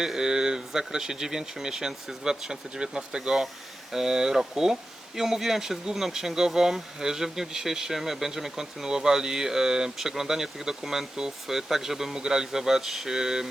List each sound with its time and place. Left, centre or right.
0.0 s speech: centre